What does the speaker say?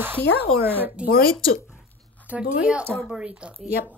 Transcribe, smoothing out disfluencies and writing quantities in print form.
Tortilla or Tortilla. Burrito? Tortilla or burrito. Yep.